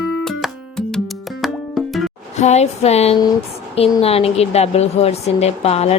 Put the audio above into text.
Hi friends, ഇന്നാണെങ്കിൽ double ഹോഴ്സിന്റെ പാല.